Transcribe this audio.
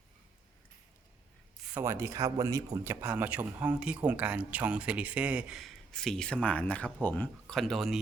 สวัสดีครับ วันนี้ผมจะพามาชมห้องที่โครงการชองเซลิเซ่ศรีสมานนะครับผมคอนโดนี้